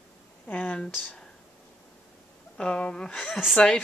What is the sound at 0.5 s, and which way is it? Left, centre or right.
Speech, left.